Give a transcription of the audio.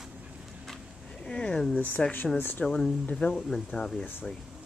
And this section is still in development, obviously.